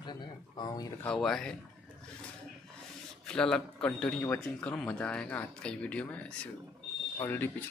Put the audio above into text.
ना, हाँ वहीं रखा हुआ है। फिलहाल आप कंटिन्यू वॉचिंग करो, मज़ा आएगा आज का वीडियो में। ऑलरेडी पिछले।